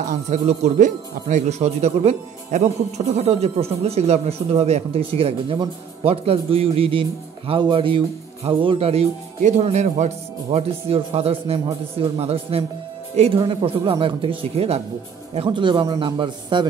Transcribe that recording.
আনসারগুলো করবে, আপনারা এগুলো সহযোগিতা করবেন এবং খুব ছোটোখাটো যে প্রশ্নগুলো সেগুলো আপনারা সুন্দরভাবে এখন থেকে শিখে রাখবেন। যেমন what class do you read in, how are you, how old are you, এ ধরনের what is your father's name, what is your mother's name, এই ধরনের প্রশ্নগুলো আমরা এখন থেকে শিখে রাখবো। এখন চলে যাবো আমরা নাম্বার 7।